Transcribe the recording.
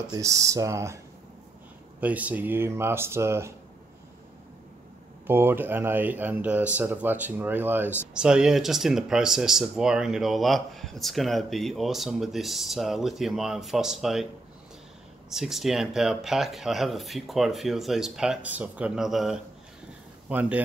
This BCUMaster board and a set of latching relays. So yeah, just in the process of wiring it all up. It's going to be awesome with this lithium iron phosphate 60 amp hour pack. I have quite a few of these packs. I've got another one down.